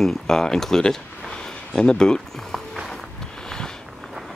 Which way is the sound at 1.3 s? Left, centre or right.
Centre.